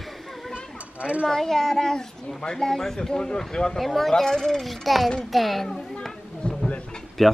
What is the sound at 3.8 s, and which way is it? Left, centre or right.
A child's voice, centre.